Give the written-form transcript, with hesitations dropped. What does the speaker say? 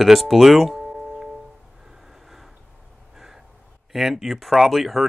To this blue. And you probably heard